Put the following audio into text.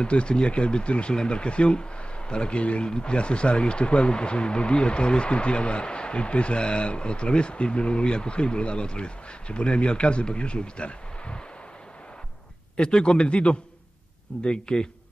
Entonces tenía que meterlos en la embarcación para que ya cesara en este juego, pues él volvía otra vez que él tiraba el pez otra vez y me lo volvía a coger y me lo daba otra vez. Se ponía a mi alcance para que yo se lo quitara. Estoy convencido de que